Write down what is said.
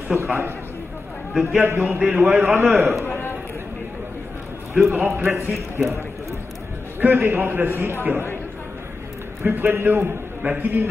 Socrate, de Gabion, d'Éloi et de Rameur. Deux grands classiques, que des grands classiques. Plus près de nous, Kiline.